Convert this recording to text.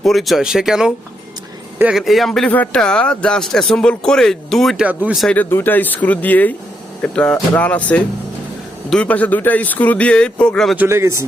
পরিচয়। সে কেন? দেখেন, এই অ্যাম্পলিফায়ারটা জাস্ট অ্যাসেম্বল করে দুই সাইডে দুইটা স্ক্রু দিয়েই এটা রান আছে, দুই পাশে দুইটা স্ক্রু দিয়েই প্রোগ্রামে চলে গেছি।